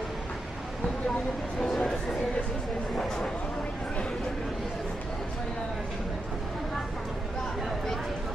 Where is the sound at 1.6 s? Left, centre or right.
Centre.